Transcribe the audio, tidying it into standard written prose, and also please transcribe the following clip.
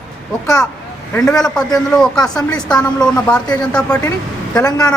ఒక 2018లో ఒక అసెంబ్లీ స్థానంలో ఉన్న భారతీయ జనతా పార్టీని తెలంగాణ.